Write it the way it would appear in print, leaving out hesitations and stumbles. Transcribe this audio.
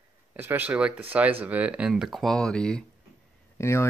Especially like the size of it and the quality. And the only